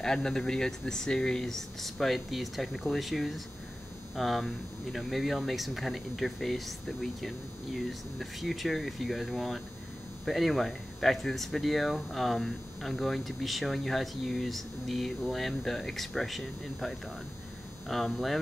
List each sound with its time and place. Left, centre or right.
0.0 s speech: centre